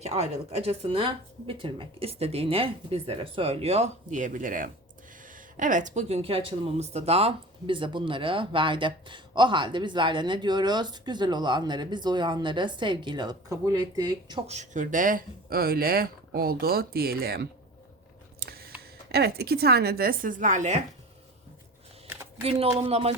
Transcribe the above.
Ayrılık acısını bitirmek istediğini bizlere söylüyor diyebilirim. Evet, bugünkü açılımımızda da bize bunları verdi. O halde bizler de ne diyoruz? Güzel olanları, bize uyanları sevgiyle alıp kabul ettik. Çok şükür de öyle oldu diyelim. Evet, iki tane de sizlerle günün olumlama.